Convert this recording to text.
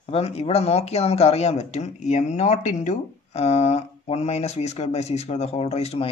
അപ്പം ഇവിടെ നോക്കിയാൽ നമുക്കറിയാൻ പറ്റും, m naught into one minus v square by c square the whole raise to.